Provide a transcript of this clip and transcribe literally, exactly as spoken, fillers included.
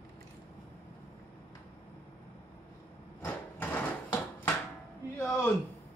Yun!